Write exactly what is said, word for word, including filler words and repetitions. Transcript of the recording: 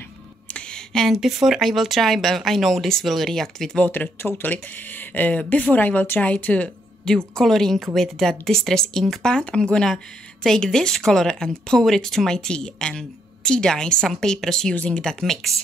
And before I will try, but I know this will react with water totally, uh, before I will try to do coloring with that Distress Inkpad, I'm gonna take this color and pour it to my tea and tea dye some papers using that mix.